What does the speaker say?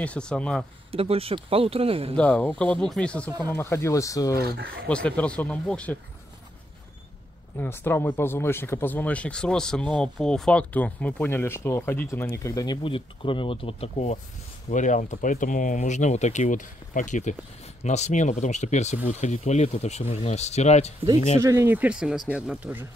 Месяца она... Да больше полутора, наверное. Да, около 2 месяцев она находилась в послеоперационном боксе с травмой позвоночника. Позвоночник сросся, но по факту мы поняли, что ходить она никогда не будет, кроме вот такого варианта. Поэтому нужны вот такие вот пакеты на смену, потому что Перси будет ходить в туалет, это все нужно стирать. Да и, к сожалению, Перси у нас не одна тоже.